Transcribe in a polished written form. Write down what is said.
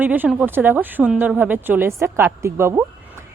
পরিবেশন করছে দেখো সুন্দরভাবে চলে এসেছে কার্তিকবাবু।